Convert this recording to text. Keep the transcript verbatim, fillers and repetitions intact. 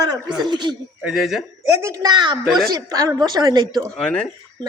পিছন দিকে। এই যে এই যে। এদিক না, বসে আর বসা হয় নাই তো। হয় নাই।